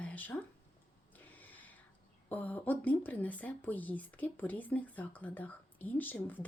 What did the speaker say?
Вежа одним принесе поїздки по різних закладах, іншим.